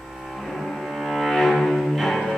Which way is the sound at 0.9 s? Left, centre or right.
Centre.